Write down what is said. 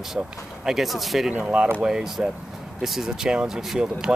So I guess it's fitting in a lot of ways that this is a challenging field to play.